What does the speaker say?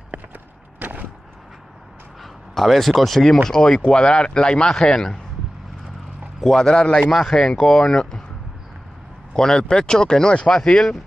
A ver si conseguimos hoy cuadrar la imagen. Cuadrar la imagen con el pecho, que no es fácil.